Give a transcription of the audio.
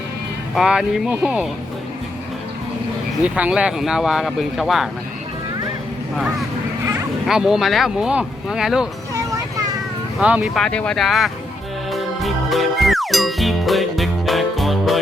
ปลานีโม นี่ครั้งแรกของนาวากับบึงฉวากนะ เอาโมมาแล้วโมว่าไงลูก อ๋อมีปลาเทวดา He played knick-knack on my